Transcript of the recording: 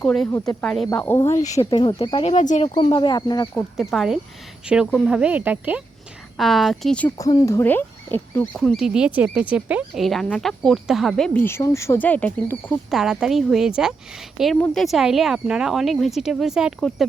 করে হতে পারে বা ওভাল শেপের হতে পারে বা যেরকমভাবে আপনারা করতে পারেন সেরকমভাবে এটাকে কিছুক্ষণ ধরে একটু খুন্তি দিয়ে চেপে চেপে এই রান্নাটা করতে হবে। ভীষণ সোজা, এটা কিন্তু খুব তাড়াতাড়ি হয়ে যায়। এর মধ্যে চাইলে আপনারা অনেক ভেজিটেবলস অ্যাড করতে।